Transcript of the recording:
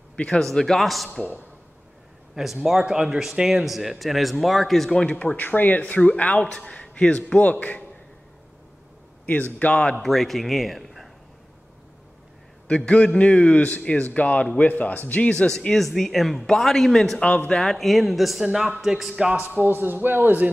Because the gospel, as Mark understands it, and as Mark is going to portray it throughout his book, is God breaking in. The good news is God with us. Jesus is the embodiment of that in the Synoptics Gospels as well as in